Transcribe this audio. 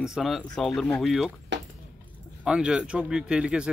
İnsana saldırma huyu yok. Anca çok büyük tehlike.